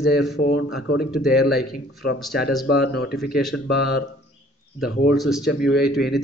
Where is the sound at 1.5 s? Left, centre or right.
Left.